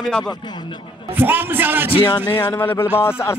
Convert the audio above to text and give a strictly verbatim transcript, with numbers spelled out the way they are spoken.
Form ज्यादा। जी हाँ, नए आने वाले बल्लेबाज।